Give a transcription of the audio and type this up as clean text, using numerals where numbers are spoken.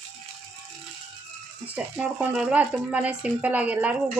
ಅಷ್ಟೇ, ನೋಡ್ಕೊಂಡ್ರಲ್ವಾ? ತುಂಬಾ ಸಿಂಪಲಾಗಿ ಎಲ್ಲರಿಗೂ.